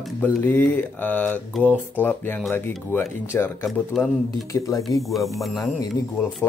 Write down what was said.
Beli golf club yang lagi gua incar. Kebetulan dikit lagi gua menang ini golf.